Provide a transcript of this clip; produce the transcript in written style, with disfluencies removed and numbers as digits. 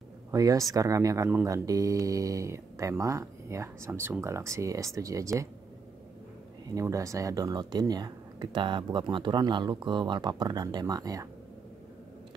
Oh iya, sekarang kami akan mengganti tema ya, Samsung Galaxy S7 Edge. Ini udah saya downloadin ya. Kita buka pengaturan lalu ke wallpaper dan tema ya.